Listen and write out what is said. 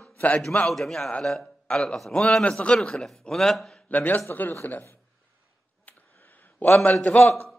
فأجمعوا جميعا على الأثر. هنا لم يستقر الخلاف، هنا لم يستقر الخلاف. وأما الاتفاق.